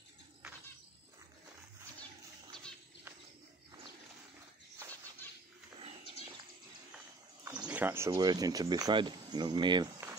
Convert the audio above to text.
Cats are waiting to be fed. No meal.